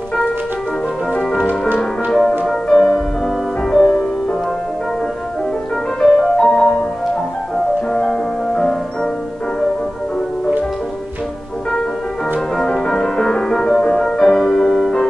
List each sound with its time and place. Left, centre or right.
1.1 s music: centre
5.9 s music: centre
7.9 s music: centre
12.8 s music: centre